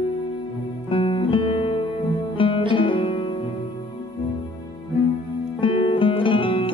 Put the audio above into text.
(no speech)